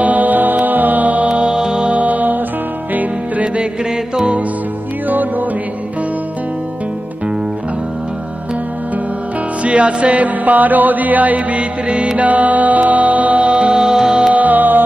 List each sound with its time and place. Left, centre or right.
0.0 s music: right
1.3 s music: centre
1.9 s music: right
5.0 s music: right
9.6 s music: right; by 14.3 s centre
14.3 s music: right